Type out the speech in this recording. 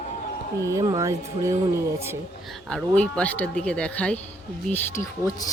দিয়ে মাছ ধরেও নিয়েছে। আর ওই পাশটার দিকে দেখাই, বৃষ্টি হচ্ছে।